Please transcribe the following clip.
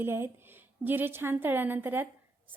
आहेत. जिरे छान तळल्यानंतर यात.